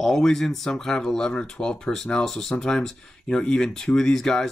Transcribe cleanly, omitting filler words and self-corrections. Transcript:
Always in some kind of 11 or 12 personnel. So sometimes, even two of these guys.